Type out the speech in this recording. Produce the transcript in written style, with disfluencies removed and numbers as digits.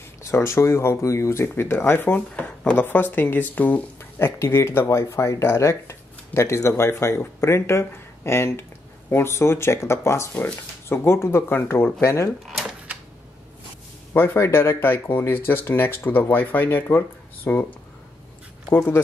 So I'll show you how to use it with the iPhone. Now the first thing is to activate the Wi-Fi Direct, that is the Wi-Fi of printer, and also check the password. So go to the control panel. Wi-Fi Direct icon is just next to the Wi-Fi network. So go to the